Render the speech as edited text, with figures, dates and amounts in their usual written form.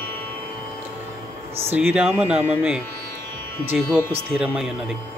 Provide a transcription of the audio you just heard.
శ్రీరామనామమే జిహ్వకు స్థిరమై ఉన్నది.